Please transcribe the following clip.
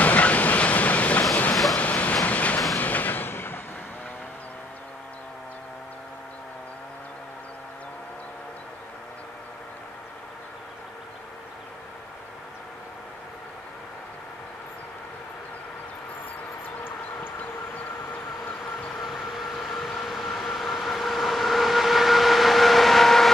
(no speech)